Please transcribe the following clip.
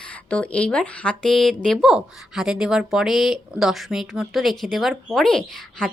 তো এইবার হাতে দেব, হাতে দেওয়ার পরে 10 মিনিট মতো রেখে দেওয়ার পরে হাত।